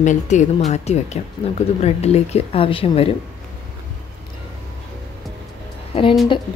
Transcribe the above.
Melt ചെയ്ത് മാറ്റി വയ്ക്കാം. നമുക്കിത് ബ്രെഡിലേക്ക് ആവശ്യം വരും. 2.